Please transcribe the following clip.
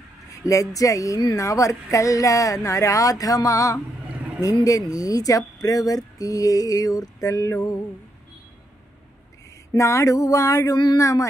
ലജ്ജ ഇന്നവർക്കല്ല നരാധമാ, നിന്റെ നീചപ്രവൃത്തിയെ ഓർത്തല്ലോ. നാടുവാഴുന്ന.